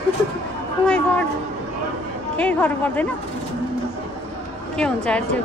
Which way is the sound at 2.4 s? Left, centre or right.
Centre.